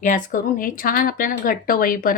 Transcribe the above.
Gas करून हे छान आपल्याला घट्ट होईपर्यंत.